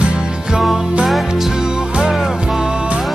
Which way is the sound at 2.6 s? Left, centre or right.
Right.